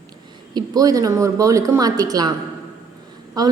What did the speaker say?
இப்போது இதை நம்ம ஒரு பவுலுக்கு மாற்றிக்கலாம்.